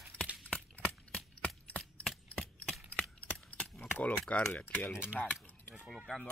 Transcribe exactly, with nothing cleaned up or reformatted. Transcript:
Vamos a colocarle aquí alguna. Exacto, colocando.